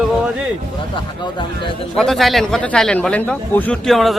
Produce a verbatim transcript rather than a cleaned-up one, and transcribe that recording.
কত চাইলেন, কত চাইলেন বলেন তো? পঁয়ষট্টি আমরা।